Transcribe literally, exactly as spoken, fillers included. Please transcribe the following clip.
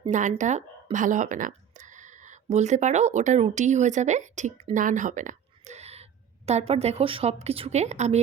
নানটা ভালো হবে না, বলতে পারো ওটা রুটিই হয়ে যাবে, ঠিক নান হবে না। তারপর দেখো সব কিছুকে আমি।